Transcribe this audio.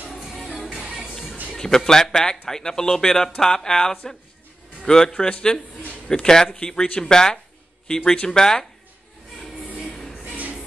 Keep it flat back. Tighten up a little bit up top, Allison. Good, Christian. Good, Kathy. Keep reaching back. Keep reaching back.